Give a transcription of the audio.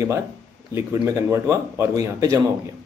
के बाद लिक्विड में कन्वर्ट हुआ और वो यहाँ पे जमा हो गया।